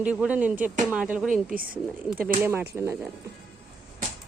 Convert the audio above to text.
కూడా నేను చెప్పే మాటలు కూడా వినిపిస్తున్నాయి, ఇంత మెల్లే మాట్లాడినా కానీ.